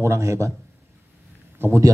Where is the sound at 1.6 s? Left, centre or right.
Right.